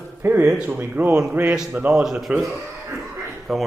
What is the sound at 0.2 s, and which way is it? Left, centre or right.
Speech, right.